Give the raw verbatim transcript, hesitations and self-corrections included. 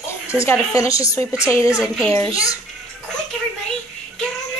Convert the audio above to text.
So he's got to finish his sweet potatoes and pears. Quick, everybody, get on.